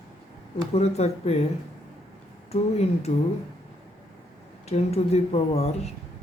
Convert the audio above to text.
উপরে থাকবে 2 into 10 to the power.